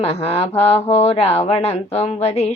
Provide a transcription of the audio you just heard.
మహాబాహో రావణం త్వం.